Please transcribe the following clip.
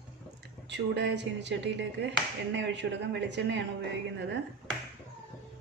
ചൂടായ ചീനിച്ചട്ടിയിലേക്ക് എണ്ണ ഒഴിച്ചു കൊടുക്കാം. വെളിച്ചെണ്ണയാണ് ഉപയോഗിക്കുന്നത്.